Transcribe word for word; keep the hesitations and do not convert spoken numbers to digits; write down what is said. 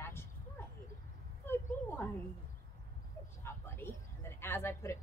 Good. Good boy. Good job, buddy. And then as I put it